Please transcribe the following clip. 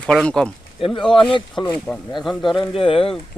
ফলন কম? এমনি অনেক ফলন কম। এখন ধরেন যে।